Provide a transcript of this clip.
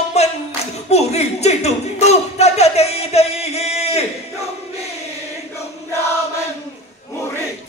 രാമൻ മുറിച്ചിടുന്നു തകതൈതൈ. വീണ്ടും രാമൻ.